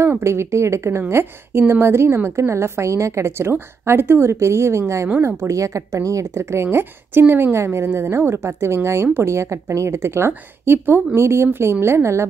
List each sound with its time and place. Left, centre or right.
0.0 s a woman's voice: right
7.5 s a woman's voice: right